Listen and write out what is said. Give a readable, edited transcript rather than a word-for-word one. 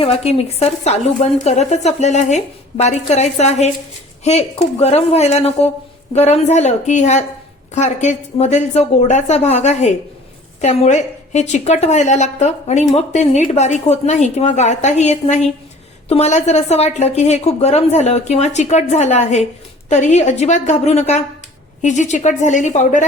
ठेवा की मिक्सर चालू बंद करतच आपल्याला हे बारीक करायचं आहे. हे खूप गरम व्हायला नको. गरम झालं की ह्या खारकेमधील जो गोडाचा भाग आहे त्यामुळे हे चिकट व्हायला लागतं आणि मग ते नीट बारीक होत नाही किंवा गाळताही येत नाही. तुम्हाला जर असं वाटलं की हे खूप गरम झालं किंवा चिकट झालं आहे तरीही अजिबात घाबरू नका. ही जी चिकट झालेली पावडर